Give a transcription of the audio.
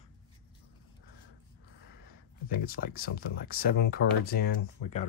I think it's like something like 7 cards in. We got